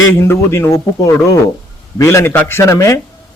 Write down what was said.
హిందువు దీన్ని ఒప్పుకోడు. వీళ్ళని తక్షణమే.